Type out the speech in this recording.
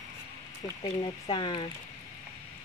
ទិញនៅផ្សារ។